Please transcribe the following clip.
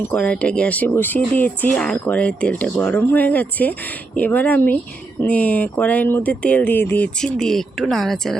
কড়াইটা গ্যাসে বসিয়ে দিয়েছি আর কড়াইয়ের তেলটা গরম হয়ে গেছে। এবার আমি কড়াইয়ের মধ্যে তেল দিয়ে দিয়েছি, দিয়ে একটু নাড়াচাড়া।